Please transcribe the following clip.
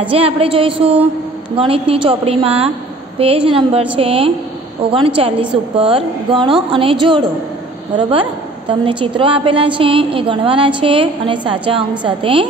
આજે આપણે જોઈશું ગણિતની ચોપડીમાં પેજ નંબર છે 39 ઉપર ગણો અને જોડો. બરોબર? તમને ચિત્રો આપેલા છે, એ ગણવાના છે અને સાચા અંક સાથે.